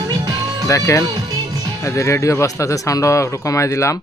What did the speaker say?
দেখেন এই যে রেডিও বাজতেছে, সাউন্ড একটু কমাই দিলাম।